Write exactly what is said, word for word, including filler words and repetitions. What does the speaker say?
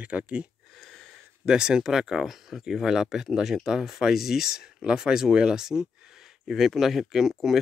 Aqui, descendo pra cá, ó. Aqui vai lá perto da gente, tá? Faz isso, lá faz o L assim e vem pra onde a gente começou.